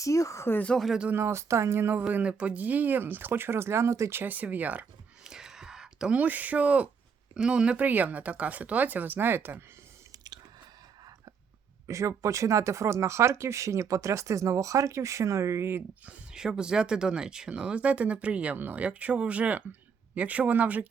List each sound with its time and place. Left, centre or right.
0.0 s speech: left
0.7 s speech: centre
1.1 s speech: right
2.0 s speech: centre; by 4.2 s right
4.2 s speech: right
5.2 s a sound: centre
6.1 s speech: right
10.1 s chewing: right
11.9 s speech: right
16.0 s speech: centre